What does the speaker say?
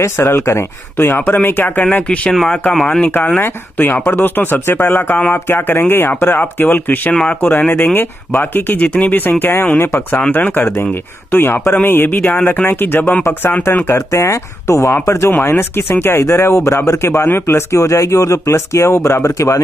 सरल करें। तो यहाँ पर हमें क्या करना है, क्वेश्चन मार्क का मान निकालना है। तो यहाँ पर दोस्तों सबसे पहला काम आप क्या करेंगे, यहाँ पर आप केवल क्वेश्चन मार्क को रहने देंगे, बाकी की जितनी भी संख्याएं हैं उन्हें पक्षांतरण कर देंगे। तो यहाँ पर हमें यह भी ध्यान रखना है कि जब हम पक्षांतरण करते हैं तो वहां पर जो माइनस की संख्या इधर है वो बराबर के बाद में प्लस की हो जाएगी और जो प्लस की है वो बराबर के बाद।